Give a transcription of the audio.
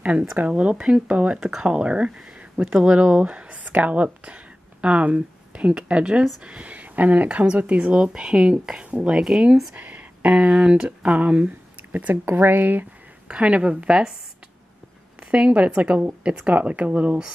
And it's got a little pink bow at the collar with the little scalloped pink edges. And then it comes with these little pink leggings, and it's a gray kind of a vest thing, but it's got like a little